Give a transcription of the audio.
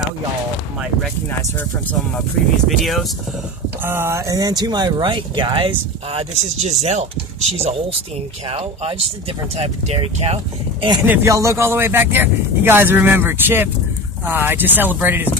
Y'all might recognize her from some of my previous videos. And then to my right, guys, this is Giselle. She's a Holstein cow, just a different type of dairy cow. And if y'all look all the way back there, you guys remember Chip. I just celebrated his